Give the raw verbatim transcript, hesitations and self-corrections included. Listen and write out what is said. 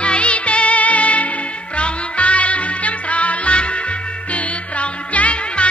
អីទេ ប្រុងដែលខ្ញុំស្រឡាញ់គឺប្រុងចាញ់។